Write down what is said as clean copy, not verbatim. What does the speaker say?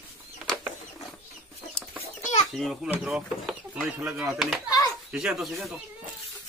ꯆꯤꯅꯤ ꯃꯈꯨꯝ ꯂꯩꯇ꯭ꯔꯣ? ꯅꯣꯏ ꯈꯜꯂꯒ ꯉꯥꯛꯇꯅꯤ꯫ ꯁꯤꯁꯦ ꯍꯟꯇꯣ, ꯁꯤꯁꯦ ꯍꯟꯇꯣ꯫